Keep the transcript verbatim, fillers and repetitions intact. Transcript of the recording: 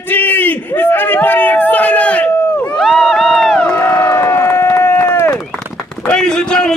Is anybody excited? Ladies and gentlemen,